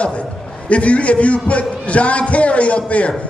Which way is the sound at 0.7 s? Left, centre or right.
Left.